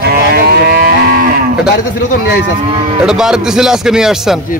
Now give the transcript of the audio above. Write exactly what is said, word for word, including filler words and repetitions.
বাড়িতে ছিল তো নিয়ে আইছে। এটা বাড়িতে ছিল, আজকে নিয়ে আসছেন।